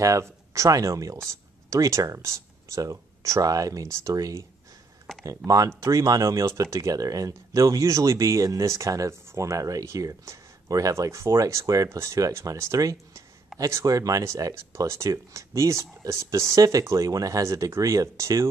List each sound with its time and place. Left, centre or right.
0.0 s speech: right
5.1 s a sound: centre
5.8 s speech: right